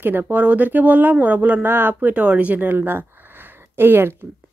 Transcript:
কিনা। পরে ওদেরকে বললাম, ওরা বললো না আপু এটা অরিজিনাল না, এই আর কি।